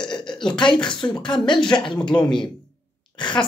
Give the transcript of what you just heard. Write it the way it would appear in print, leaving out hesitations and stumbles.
القايد خصو يبقى ملجأ المظلومين. خاص.